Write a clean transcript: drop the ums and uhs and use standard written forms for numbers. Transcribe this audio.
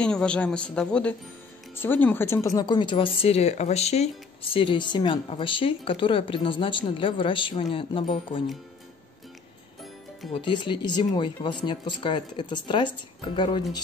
День, уважаемые садоводы! Сегодня мы хотим познакомить вас с серией овощей, серией семян овощей, которая предназначена для выращивания на балконе. Вот, если и зимой вас не отпускает эта страсть к огородничеству,